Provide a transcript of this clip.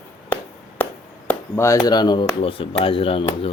બાજરાનો રોટલો છે, બાજરાનો જો.